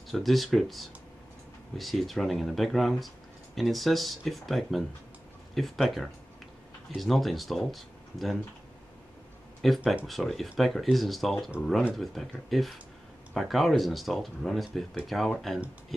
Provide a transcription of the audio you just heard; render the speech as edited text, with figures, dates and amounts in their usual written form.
So this script, we see it running in the background, and it says if Packer is not installed, then if Packer is installed, run it with Packer. If Pakaur is installed, run it with Pakaur, and